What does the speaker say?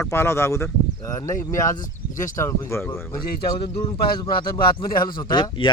पाहिला होता अगोदर? नाही, मी आजच जस्ट आलो. बर, बर, बर. म्हणजे याच्या अगोदर दुरून पाहायचो, पण आता मी आतमध्ये आलोच होता. म्हणजे या.